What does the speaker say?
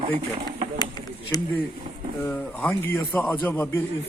Şimdi hangi yasa acaba bir